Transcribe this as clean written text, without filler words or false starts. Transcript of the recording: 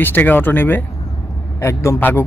20 টাকা অটো নেবে একদম।